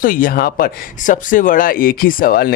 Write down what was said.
तो यहाँ पर सबसे बड़ा एक ही सवाल।